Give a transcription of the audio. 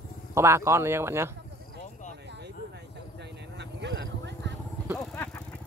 Có 3 con rồi nha các bạn nhá.